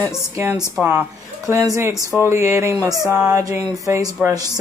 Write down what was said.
Skin Spa. Cleansing, exfoliating, massaging, face brush.